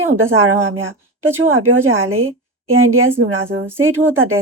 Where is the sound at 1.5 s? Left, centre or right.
Right.